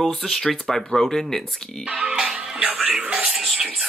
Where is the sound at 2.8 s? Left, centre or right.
Right.